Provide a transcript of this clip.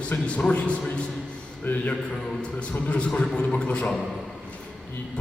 В синій сорочці своїй, як от, дуже схожий був на баклажана. І